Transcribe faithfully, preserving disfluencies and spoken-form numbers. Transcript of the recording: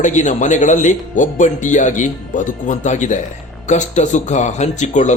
ಕೊಡಗಿನ ಮನೆಗಳಲ್ಲಿ ಒಬ್ಬಂಟಿಯಾಗಿ ಬದುಕುವಂತಾಗಿದೆ. ಕಷ್ಟ ಸುಖ ಹಂಚಿಕೊಳ್ಳಲು.